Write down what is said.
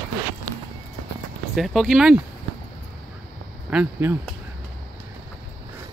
Is that Pokemon? I don't know.